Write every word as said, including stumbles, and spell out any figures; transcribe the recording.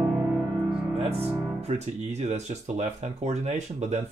So that's pretty easy, that's just the left hand coordination, but then